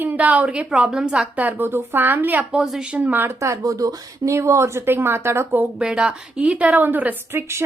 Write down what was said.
ಇಂದ ಅವ್ರಿಗೆ ಪ್ರಾಬ್ಲಮ್ಸ್ ಆಗ್ತಾ ಇರ್ಬೋದು, ಫ್ಯಾಮಿಲಿ ಅಪೋಸಿಷನ್ ಮಾಡ್ತಾ ಇರ್ಬೋದು, ನೀವು ಅವ್ರ ಜೊತೆಗೆ ಮಾತಾಡಕ್ ಹೋಗ್ಬೇಡ, ಈ ತರ ಒಂದು ರೆಸ್ಟ್ರಿಕ್ಷನ್.